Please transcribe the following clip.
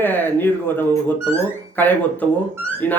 ನೀರಿಗೆ ಒತ್ತವು, ಕಳೆಗೆ ಒತ್ತವು. ಇನ್ನು.